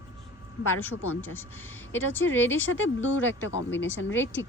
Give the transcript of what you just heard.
1250। এটা হচ্ছে রেডের সাথে ব্লুর একটা কম্বিনেশন, রেড ঠিক।